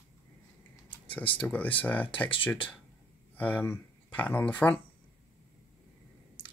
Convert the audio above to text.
So it's still got this textured pattern on the front.